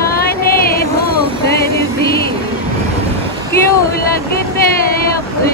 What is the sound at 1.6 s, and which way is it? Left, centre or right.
Music, left.